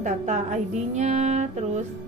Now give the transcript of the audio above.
Data ID-nya, terus.